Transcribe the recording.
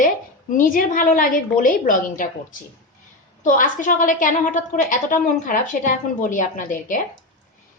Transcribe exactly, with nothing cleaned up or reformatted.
নিজের ভালো লাগে বলেই ব্লগিংটা করছি। তো আজকে সকালে কেন হঠাৎ করে এতটা মন খারাপ সেটা এখন বলি আপনাদেরকে।